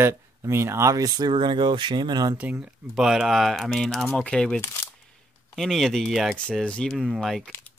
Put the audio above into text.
I mean, obviously we're going to go Shaymin hunting, but I mean, I'm okay with any of the EXs, even like